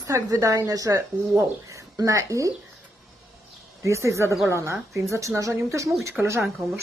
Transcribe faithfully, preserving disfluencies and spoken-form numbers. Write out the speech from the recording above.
Tak wydajny, że wow. No i jesteś zadowolona, więc zaczynasz o nim też mówić koleżankom.